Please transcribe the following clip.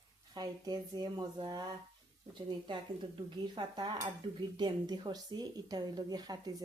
খাইতে যে মজা, বুঝছেন? এটা কিন্তু ডুগির পাতা আর ডুগির ডেম দি করছি। এটা হইল গিয়ে খাটি।